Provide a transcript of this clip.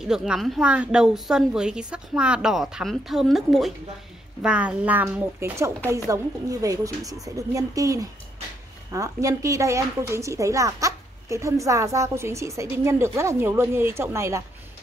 Được ngắm hoa đầu xuân với cái sắc hoa đỏ thắm thơm nức mũi và làm một cái chậu cây giống cũng như về cô chú anh chị sẽ được nhân ki này. Đó, nhân ki đây em cô chú anh chị thấy là cắt cái thân già ra cô chú anh chị sẽ đi nhân được rất là nhiều luôn. Như cái chậu này là